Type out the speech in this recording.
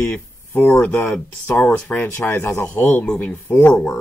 For the Star Wars franchise as a whole moving forward.